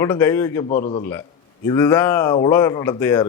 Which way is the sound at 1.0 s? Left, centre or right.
Centre.